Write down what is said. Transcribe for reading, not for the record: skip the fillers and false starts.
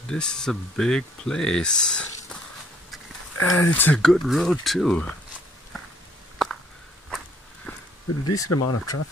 This is a big place. And it's a good road too. With a decent amount of traffic.